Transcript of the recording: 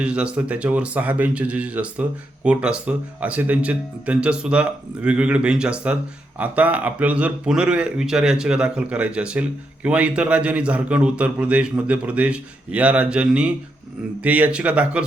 जजेस असतं, त्याच्यावर सहा बेंच जजेस असतं, कोर्ट असतं. असे त्यांच्यातसुद्धा वेगवेगळे बेंच असतात. आता आपल्याला जर पुनर्विचार याचिका दाखल करायची असेल किंवा इतर राज्यांनी, झारखंड, उत्तर प्रदेश, मध्य प्रदेश या राज्यांनी ते याचिका दाखल.